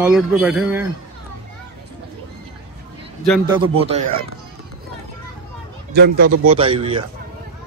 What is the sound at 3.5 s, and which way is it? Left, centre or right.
Speech, centre.